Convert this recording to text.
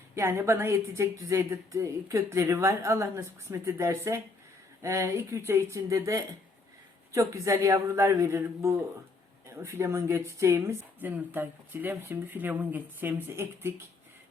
Yani bana yetecek düzeyde kökleri var. Allah nasip kısmet ederse 2-3 ay içinde de çok güzel yavrular verir bu flamingo çiçeğimiz. Canım takipçilerim, şimdi flamingo çiçeğimizi ektik.